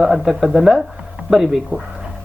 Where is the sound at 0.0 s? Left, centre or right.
Centre.